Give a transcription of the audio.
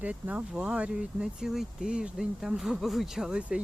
Наварюють на цілий тиждень, там получалося.